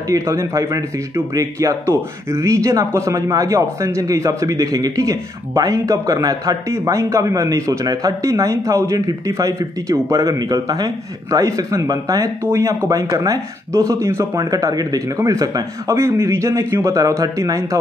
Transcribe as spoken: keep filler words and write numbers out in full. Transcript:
Thirty eight thousand five hundred sixty two break किया तो reason आपको समझ में आ गया, ऑप्शन चेन के हिसाब से भी देखेंगे, ठीक है। बाइंग कब करना है, थर्टी बाइंग का भी मैं नहीं सोचना है, thirty nine thousand fifty five fifty के ऊपर अगर निकलता है, प्राइस सेक्शन बनता है तो ही आपको बाइंग करना है, दो सौ तीन सौ पॉइंट का टारगेट देखने को मिल सकता है। अब ये रीजन मैं क्यों बता रहा हूँ, थर्टी नाइन।